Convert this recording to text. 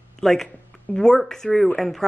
like work through and